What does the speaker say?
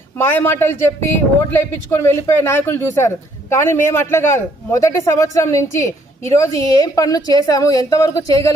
మాయమాటలు చెప్పి ఓట్లు వేయించుకొని వెళ్ళిపోయే నాయకులు చూశారు. కానీ మేము అట్లా కాదు. మొదటి సంవత్సరం నుంచి ఈరోజు ఏం పనులు చేశాము, ఎంతవరకు చేయగలిగాము.